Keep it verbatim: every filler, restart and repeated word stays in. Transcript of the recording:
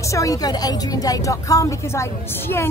Sure you go to adrian day dot com because I genuinely